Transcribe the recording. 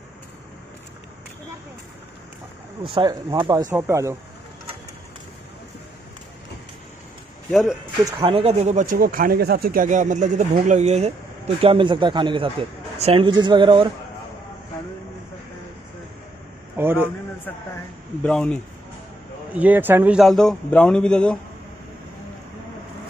उस साइड वहाँ पर शॉप पे आ जाओ यार। कुछ खाने का दे दो बच्चों को, खाने के हिसाब से क्या क्या, मतलब जैसे भूख लगी है तो क्या मिल सकता है खाने के हिसाब से? सैंडविचेस वगैरह और मिल सकता है, ब्राउनी मिल सकता है। ब्राउनी, ये एक सैंडविच डाल दो, ब्राउनी भी दे दो।